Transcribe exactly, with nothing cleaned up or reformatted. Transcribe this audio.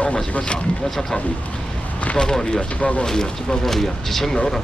我嘛是阁送，我插插伊，一百五二啊，一百五二啊，一百五二啊，一千五啦。